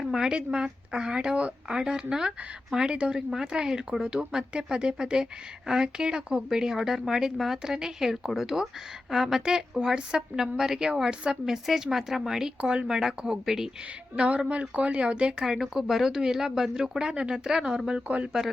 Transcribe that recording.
ಮಾಡಿದ ಮಾತು ಆರ್ಡರ್ನ ಮಾಡಿದವ್ರಿಗೆ ಮಾತ್ರ ಹೇಳ್ಕೊಡೋದು. ಮತ್ತೆ ಪದೇ ಪದೇ ಕೇಳೋಕ್ಕೆ ಹೋಗಬೇಡಿ. ಆರ್ಡರ್ ಮಾಡಿದ ಮಾತ್ರನೇ ಹೇಳ್ಕೊಡೋದು. ಮತ್ತು ವಾಟ್ಸಪ್ ನಂಬರ್ಗೆ ವಾಟ್ಸಪ್ ಮೆಸೇಜ್ ಮಾತ್ರ ಮಾಡಿ, ಕಾಲ್ ಮಾಡೋಕ್ಕೆ ಹೋಗಬೇಡಿ. ನಾರ್ಮಲ್ ಕಾಲ್ ಯಾವುದೇ ಕಾರಣಕ್ಕೂ ಬರೋದು ಇಲ್ಲ. ಬಂದರೂ ಕೂಡ ನನ್ನ ಹತ್ರ ನಾರ್ಮಲ್ ಕಾಲ್ ಬರೋಲ್ಲ.